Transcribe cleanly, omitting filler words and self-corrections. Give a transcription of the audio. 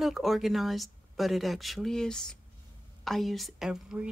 Look organized, but it actually is. I use every